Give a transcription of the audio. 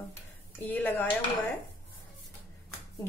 ये लगाया हुआ है।